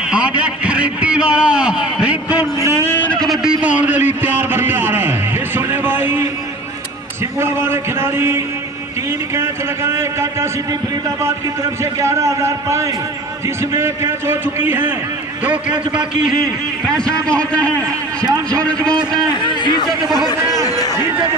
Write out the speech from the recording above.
आ गया खरेटी वाला रिंकू नैन कबड्डी पाउण दे लिए तैयार बर तैयार है। फिर सुने भाई, सिंगवा वाले खिलाड़ी 3 कैच लगाए काटा सिटी फरीदाबाद की तरफ से 11,000 पाए, जिसमें एक कैच हो चुकी है, 2 कैच बाकी हैं। पैसा बहुत है, शान शोहरत बहुत है, इज्जत बहुत है, इज्जत।